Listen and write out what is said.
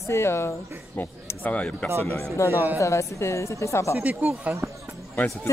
Bon, ça va, il n'y a plus personne là. Non, ça va, c'était sympa. C'était court. Ouais, c'était.